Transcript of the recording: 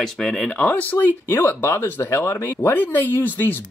Iceman. And honestly, you know what bothers the hell out of me? Why didn't they use these